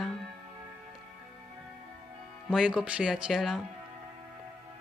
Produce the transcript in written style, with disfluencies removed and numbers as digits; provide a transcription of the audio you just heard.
Mojego przyjaciela.